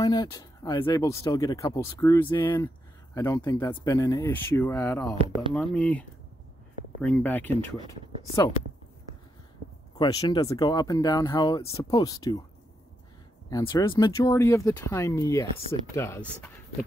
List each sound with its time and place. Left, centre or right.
0.0 s speech: centre
5.1 s speech: right
5.5 s speech: centre
9.9 s speech: centre
13.5 s speech: centre